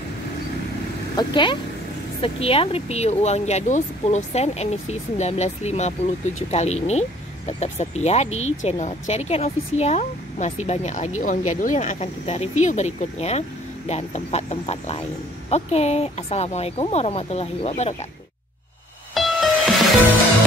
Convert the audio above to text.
Oke, sekian review uang jadul 10 sen emisi 1957 kali ini. Tetap setia di channel Cherry Ken Official. Masih banyak lagi uang jadul yang akan kita review berikutnya dan tempat-tempat lain. Oke, assalamualaikum warahmatullahi wabarakatuh.